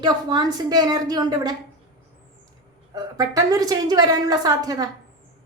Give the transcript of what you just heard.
Of വാൻസിന്റെ energy ഉണ്ട് ഇവിടെ. പെട്ടെന്നൊരു ചേഞ്ച് വരാനുള്ള സാധ്യത.